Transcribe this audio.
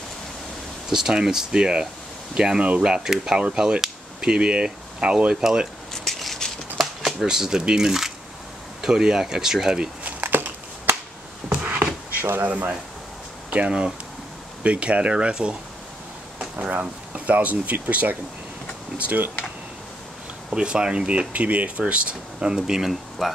This time it's the Gamo Raptor Power Pellet, PBA alloy pellet, versus the Beeman Kodiak Extra Heavy. Shot out of my Gamo Big Cat air rifle at around 1,000 feet per second. Let's do it. I'll be firing the PBA first and the Beeman last.